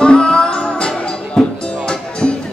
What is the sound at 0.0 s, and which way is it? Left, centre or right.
Music, left.